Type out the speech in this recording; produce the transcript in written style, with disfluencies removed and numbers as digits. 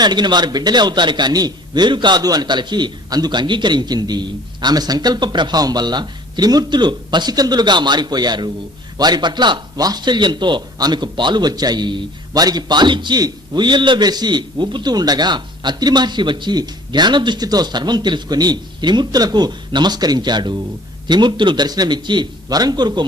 అడిగిన వారు బిడ్డలే అవుతారు కానీ వేరు కాదు అని తలచి అందుకు అంగీకరించింది. ఆమె సంకల్ప ప్రభావం వల్ల త్రిమూర్తులు పసికందులుగా మారిపోయారు. వారి పట్ల వాత్సల్యంతో ఆమెకు పాలు వచ్చాయి. వారికి పాలిచ్చి ఉయ్యల్లో వేసి ఊపుతూ ఉండగా అత్రి మహర్షి వచ్చి జ్ఞానదృష్టితో సర్వం తెలుసుకుని త్రిమూర్తులకు నమస్కరించాడు. త్రిమూర్తులు దర్శనమిచ్చి వరం కొరకు.